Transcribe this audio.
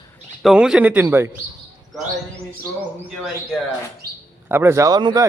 તો હું છે નીતિનભાઈ? કાંઈ નહીં મિત્રો, હું કહેવાય કે આપણે જવાનું કાં?